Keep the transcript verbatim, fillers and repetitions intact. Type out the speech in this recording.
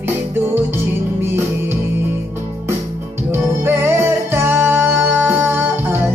Fiducia in me. Roberta.